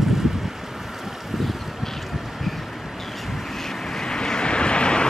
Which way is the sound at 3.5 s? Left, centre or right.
Centre.